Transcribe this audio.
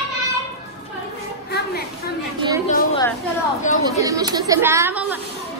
ये क्या हुआ? चलो। इतनी मुश्किल से मैं।